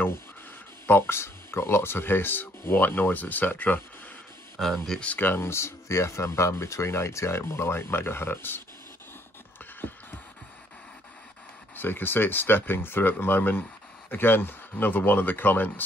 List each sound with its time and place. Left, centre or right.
0.8 s speech: left
4.6 s speech: centre
5.0 s speech: left
11.7 s speech: left